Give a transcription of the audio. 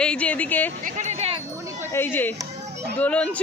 এই যে এদিকে, এই যে দোলন।